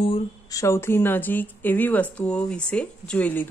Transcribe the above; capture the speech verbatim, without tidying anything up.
સૌથી નજીક એવી વસ્તુઓ વિશે જોઈ લીધું.